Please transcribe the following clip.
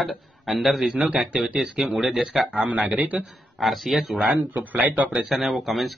Under regional connectivity scheme उड़े देश का आम नागरिक RCH उड़ान, जो फ्लाइट ऑपरेशन है वो कमेंस।